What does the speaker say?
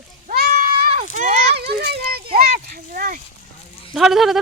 ধরো ধরো।